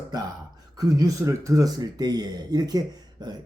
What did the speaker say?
그 뉴스를 들었을 때에 이렇게.